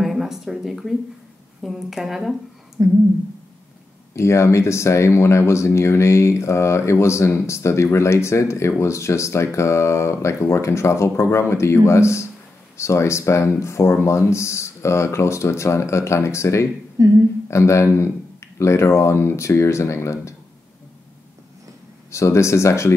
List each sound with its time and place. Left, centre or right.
0.0 s a sound: centre
1.6 s speech: centre
2.8 s speech: right
4.1 s speech: left
17.0 s speech: right
17.5 s speech: left
22.1 s speech: left